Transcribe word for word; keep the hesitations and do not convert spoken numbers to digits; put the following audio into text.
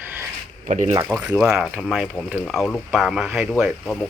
ประเด็นหลักก็คือว่าทำไมผมถึงเอาลูกปลามาให้ด้วยเพราะ